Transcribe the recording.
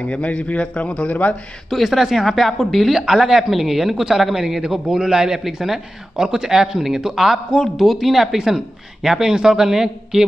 मैं रिफ्रेश करूँगा थोड़ी देर बाद। तो इस तरह से यहाँ पे आपको डेली अलग ऐप मिलेंगे, यानी कुछ अलग मिलेंगे। देखो बोलो लाइव एप्लीकेशन है और कुछ ऐप्स मिलेंगे। तो आपको 2-3 एप्लीकेशन यहाँ पे इंस्टॉल करने हैं।